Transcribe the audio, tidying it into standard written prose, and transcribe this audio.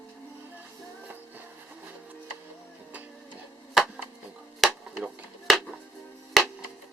이렇게.